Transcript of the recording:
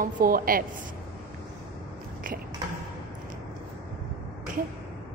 14F. Okay.